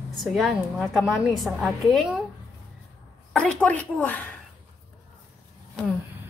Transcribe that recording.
So yan, mga kamamis, ang aking riko-riko.